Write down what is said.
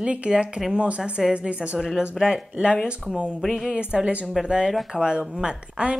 Líquida, cremosa, se desliza sobre los labios como un brillo y establece un verdadero acabado mate. Además,